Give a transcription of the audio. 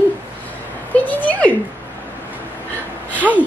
What are you doing? Hi.